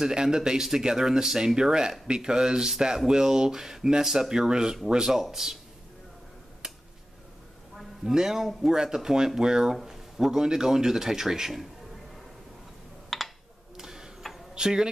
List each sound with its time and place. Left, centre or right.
0.0 s speech: centre
6.6 s a sound: centre
8.0 s speech: centre
13.1 s a sound: centre
13.7 s printer: centre
14.5 s speech: centre